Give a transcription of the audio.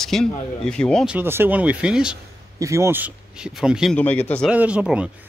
Him if he wants, let us say when we finish, if he wants from him to make a test drive, there is no problem.